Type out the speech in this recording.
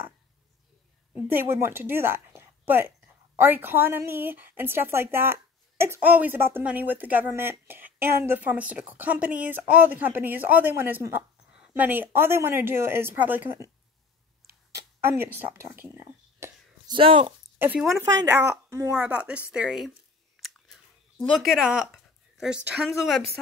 They would want to do that. But our economy and stuff like that, it's always about the money with the government and the pharmaceutical companies, all the companies, all they want is money. All they want to do is probably... I'm going to stop talking now. So, if you want to find out more about this theory, look it up. There's tons of websites.